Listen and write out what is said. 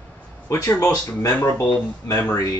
What's your most memorable memory